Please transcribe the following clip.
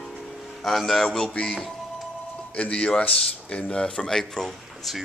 And we'll be in the US from April to